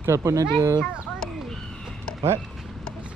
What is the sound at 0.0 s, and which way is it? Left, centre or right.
Speech, right.